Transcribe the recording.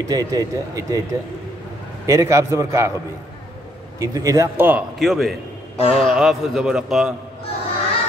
এটা এটা এটা এটা এটা এর কাফ জবর কা হবে, কিন্তু এটা ক কি হবে? অফ জবর ক।